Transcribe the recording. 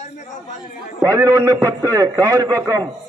11-10 Kaveripakkam.